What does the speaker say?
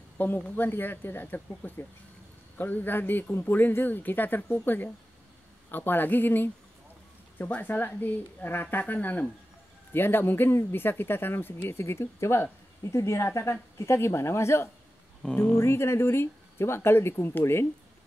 Pemupukan tidak terfokus ya. Kalau sudah dikumpulin itu kita terfokus ya. Apalagi gini, coba salah diratakan nanam. Dia tidak mungkin bisa kita tanam segitu. Coba itu diratakan, kita gimana masuk? Duri kena duri. Coba kalau dikumpulin.